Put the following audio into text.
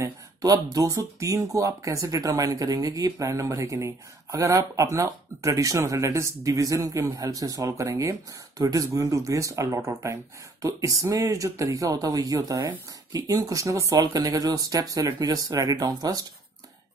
तो आप 203 को आप कैसे डिटरमाइन करेंगे कि ये प्राइम नंबर है कि नहीं? अगर आप अपना traditional method that is division के हेल्प से सॉल्व करेंगे तो it is going to waste a lot of time. तो इसमें जो तरीका होता है वो ये होता है कि इन क्वेश्चनों को सॉल्व करने का जो स्टेप्स है, let me just write it down first.